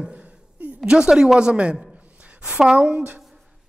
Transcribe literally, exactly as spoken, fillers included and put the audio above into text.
Just that he was a man. Found.